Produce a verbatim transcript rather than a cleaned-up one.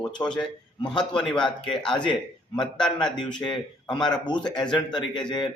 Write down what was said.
ઓછો છે. મહત્વની વાત કે આજે મતદાનના દિવસે અમારા બૂથ એજન્ટ તરીકે જે